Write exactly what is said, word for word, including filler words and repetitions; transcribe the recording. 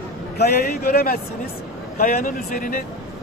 Kayayı göremezsiniz. Kayanın üzerine.